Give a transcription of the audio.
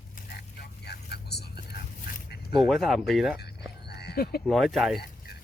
ปลูกไว้3 ปีแล้ว น้อยใจ